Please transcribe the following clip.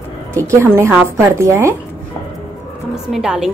देखिए हमने हाफ भर दिया है। हम इसमें डालेंगे।